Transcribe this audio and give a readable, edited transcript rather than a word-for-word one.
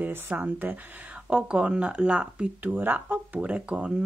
Interessante, o con la pittura oppure con